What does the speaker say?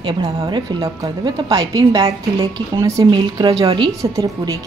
ଏଭଳିଆ ଭାବରେ ଫିଲ୍ଅପ୍ କରିଦେବେ। ତ ପାଇପିଂ ବ୍ୟାଗ୍ ଥିଲେ କି କୌଣସି ମିଲ୍କର ଜରି, ସେଥିରେ ପୂରେଇକି।